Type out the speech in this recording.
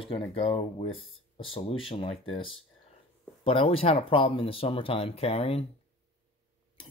Going to go with a solution like this, but I always had a problem in the summertime carrying.